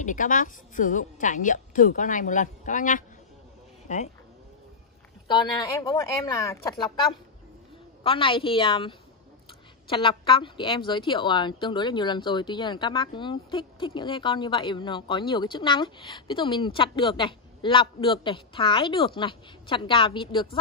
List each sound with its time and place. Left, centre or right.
0.0 s a woman's voice: left
5.3 s speech: centre
8.0 s a woman's voice: left